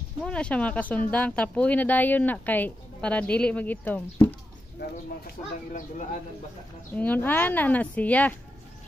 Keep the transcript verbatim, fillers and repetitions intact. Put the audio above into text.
Muna siya mga kasundang, trapuhin na dayon na kay para dili magitom. Karon mga kasundang ilang dulaanan basa na. Ingon ana na siya.